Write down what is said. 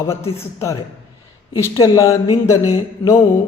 ಪಾವತಿಸುತ್ತಾರೆ. ಇಷ್ಟೆಲ್ಲ ನಿಂದನೆ, ನೋವು.